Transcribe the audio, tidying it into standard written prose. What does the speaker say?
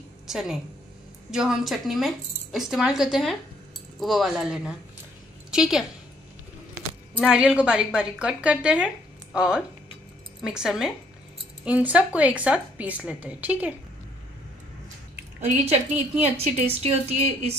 चने जो हम चटनी में इस्तेमाल करते हैं वो वाला लेना है, ठीक है। नारियल को बारीक बारीक कट करते हैं और मिक्सर में इन सब को एक साथ पीस लेते हैं, ठीक है। और ये चटनी इतनी अच्छी टेस्टी होती है, इस